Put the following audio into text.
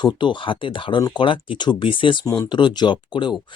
সুতো হাতে ধারণ করা কিছু বিশেষ মন্ত্র জপ করেও।